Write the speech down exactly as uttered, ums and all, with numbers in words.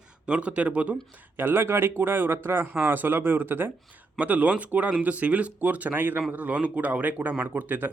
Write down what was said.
ನೋಡ್ಕೊತಾ ಇರ್ಬೋದು. ಎಲ್ಲ ಗಾಡಿ ಕೂಡ ಇವ್ರ ಹತ್ರ ಆ, ಸೌಲಭ್ಯ ಇರ್ತದೆ. ಮತ್ತು ಲೋನ್ಸ್ ಕೂಡ ನಿಮ್ಮದು ಸಿಬಿಲ್ ಸ್ಕೋರ್ ಚೆನ್ನಾಗಿದ್ರೆ ಮಾತ್ರ ಲೋನು ಕೂಡ ಅವರೇ ಕೂಡ ಮಾಡ್ಕೊಡ್ತಿದ್ದ.